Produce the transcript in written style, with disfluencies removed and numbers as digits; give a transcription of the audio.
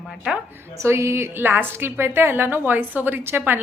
అనమాట. సో ఈ last clip అయితే ఎలానో వాయిస్ ఓవర్ ఇచ్చే పని.